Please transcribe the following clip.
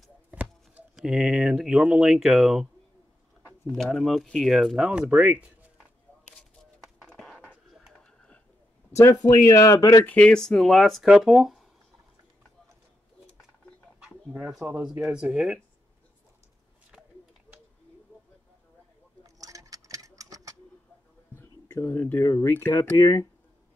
And Yarmolenko, Dynamo Kiev. That was a break. Definitely a better case than the last couple. Congrats all those guys who hit. Go ahead and do a recap here.